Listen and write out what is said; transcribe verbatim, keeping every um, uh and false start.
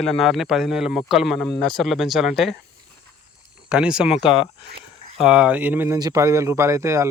నారుని పదిహేను వేల మొక్కలు మనం నర్సరీలో పెంచాలంటే కనీసం ఒక ఎనిమిది నుంచి పదివేల రూపాయలు అయితే.